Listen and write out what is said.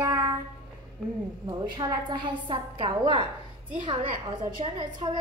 啊？嗯，冇錯啦，就係19啊。之後呢，我就將佢抽一。